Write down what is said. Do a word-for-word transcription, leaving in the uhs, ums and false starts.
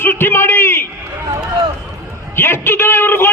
ಸೃಷ್ಟಿ ಮಾಡಿ ಎಷ್ಟು ದಿನ ಇವರು.